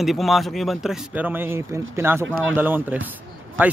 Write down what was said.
Hindi pumasok yung ibang tres, pero may pinasok na akong dalawang tres. Ay,